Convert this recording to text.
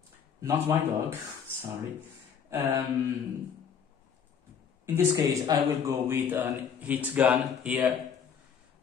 Not my dog, sorry. In this case, I will go with an heat gun here.